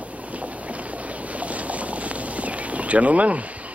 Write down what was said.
Gentlemen,